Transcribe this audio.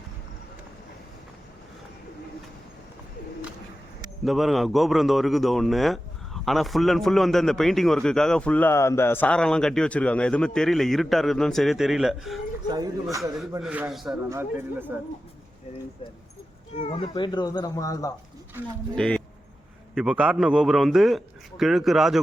இந்த பாருங்க கோபுரம் இந்த இருக்குது ஒன்று. ஆனால் full and full வந்து அந்த பெயிண்டிங் ஒர்க்குக்காக ஃபுல்லாக அந்த சாரெல்லாம் கட்டி வச்சுருக்காங்க. எதுவுமே தெரியல, இருட்டாக இருக்கிறதும் சரியா தெரியல. Sir YouTube sir ready பண்ணிக்கிறாங்க சார், அதனால தெரியல சார். தெரியுது சார். இதுக்கு வந்து பெயிண்டர் வந்து நம்ம ஆள் தான். டேய், இப்போ காட்டின கோபுரம் வந்து கிழக்கு ராஜ.